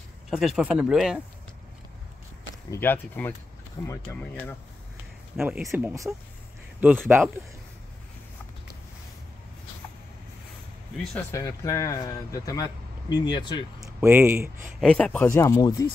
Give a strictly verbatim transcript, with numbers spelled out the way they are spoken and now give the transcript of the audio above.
Je pense que je suis pas fan de bleuet, hein. Regarde comment, comment, comment il y en a. Ah oui, c'est bon ça. D'autres rhubarbes? Lui, ça, c'est un plant de tomates miniature. Oui. Hey, ça produit en maudit.